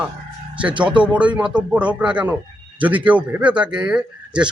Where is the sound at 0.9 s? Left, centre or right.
Centre.